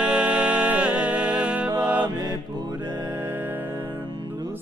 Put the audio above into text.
Ame pudendus.